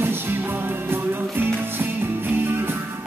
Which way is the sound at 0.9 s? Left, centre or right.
Right.